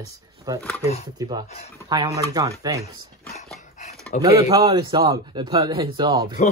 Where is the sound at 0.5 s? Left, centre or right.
Centre.